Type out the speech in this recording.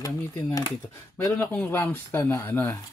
Gamitin natin ito. Meron akong Ramsta na ano.